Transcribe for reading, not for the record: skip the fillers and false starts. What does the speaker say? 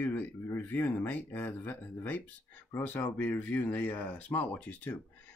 Reviewing the vapes, but also I'll be reviewing the smartwatches too.